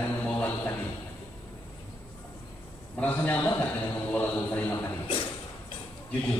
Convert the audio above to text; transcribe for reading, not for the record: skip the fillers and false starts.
Membawa lagu tadi? Merasa nyaman nggak dengan membawa lagu Karima tadi? Jujur.